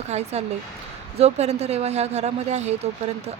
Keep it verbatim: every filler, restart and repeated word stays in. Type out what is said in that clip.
काय चाललंय. जोपर्यंत रेवा ह्या घरामध्ये आहे तोपर्यंत.